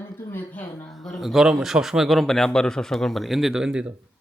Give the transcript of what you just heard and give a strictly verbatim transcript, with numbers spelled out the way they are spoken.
তুমি খাও না গরম। গরম সবসময় গরম পানি, আব্বারও সবসময় গরম পানি। এনে দাও, এনে দাও।